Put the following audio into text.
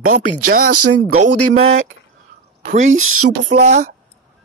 Bumpy Johnson, Goldie Mac, Priest, Superfly.